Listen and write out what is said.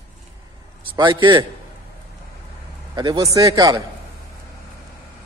Spike, cadê você, cara?